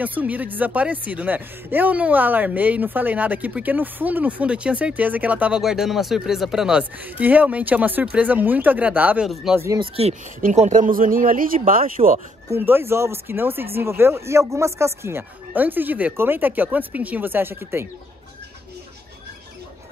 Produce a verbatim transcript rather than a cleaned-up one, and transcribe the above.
Sumido, desaparecido, né? Eu não alarmei, não falei nada aqui, porque no fundo, no fundo eu tinha certeza que ela tava guardando uma surpresa pra nós. E realmente é uma surpresa muito agradável. Nós vimos que encontramos um ninho ali de baixo, ó, com dois ovos que não se desenvolveu e algumas casquinhas. Antes de ver, comenta aqui, ó, quantos pintinhos você acha que tem?